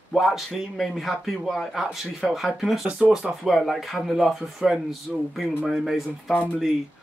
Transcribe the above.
What actually made me happy, what I actually felt happiness. The sort of stuff where like having a laugh with friends or being with my amazing family,